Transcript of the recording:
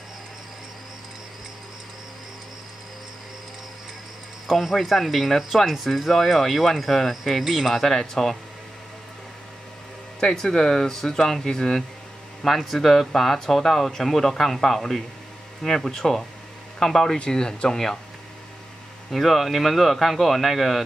公会战领了钻石之后，又有1万颗了，可以立马再来抽。这次的时装其实蛮值得把它抽到全部都抗爆率，因为不错，抗爆率其实很重要。你们若有看过我那个。